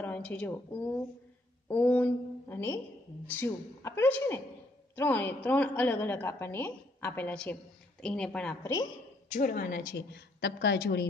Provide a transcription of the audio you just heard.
કરવાનું છે? જો, ઉ, ઊન અને ઝુ આપેલું છે ને, ત્રણ ત્રણ અલગ અલગ આપણને આપેલા છે, એને પણ આપણે જોડવાના છે. ટપકા જોડી.